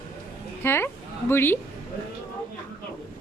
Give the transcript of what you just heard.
হ্যাঁ বুড়ি।